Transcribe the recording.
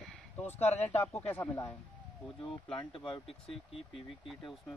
तो उसका रिजल्ट आपको कैसा मिला है? वो जो प्लांट बायोटिक्स की पीवी किट है उसमें।